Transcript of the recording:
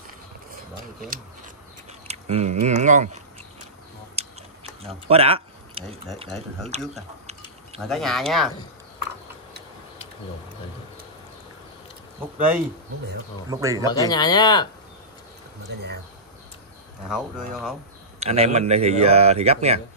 Bỏ vô chén. Ừ, ngon. Quá đã. Để tôi thử trước coi. Mời cả nhà nha. Múc đi. Múc đi gấp. Mời cả nhà nha. Mời cả nhà. Hổ đưa vô hổ. Anh em mình đây thì gấp nha.